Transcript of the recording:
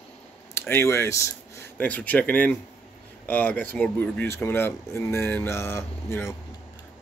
Anyways, thanks for checking in. I got some more boot reviews coming up, and then, you know,